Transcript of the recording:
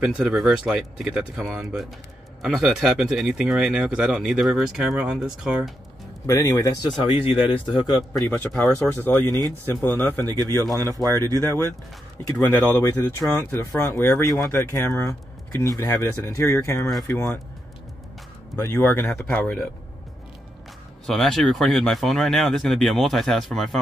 Into the reverse light to get that to come on, but I'm not going to tap into anything right now because I don't need the reverse camera on this car. But anyway, that's just how easy that is to hook up. Pretty much a power source is all you need. Simple enough, and they give you a long enough wire to do that with. You could run that all the way to the trunk, to the front, wherever you want that camera. You can even have it as an interior camera if you want, but you are going to have to power it up. So I'm actually recording with my phone right now. This is going to be a multitask for my phone.